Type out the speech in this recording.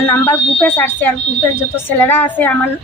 Number গ্রুপে ছাড়ছে, আর গ্রুপের যত ছেলেরা আছে আমার।